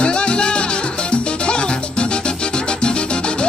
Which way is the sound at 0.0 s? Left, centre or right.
Left.